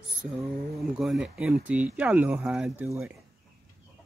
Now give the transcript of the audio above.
So I'm going to empty. Y'all know how I do it.